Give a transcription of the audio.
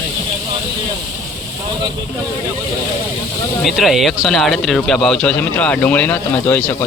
મિત્રો, 138 રૂપિયા ભાવ છે મિત્રો આ ડુંગળીનો, તમે જોઈ શકો.